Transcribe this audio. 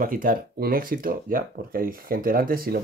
Va a quitar un éxito ya, porque hay gente delante, si no.